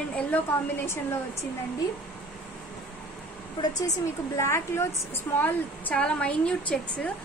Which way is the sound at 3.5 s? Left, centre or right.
Left.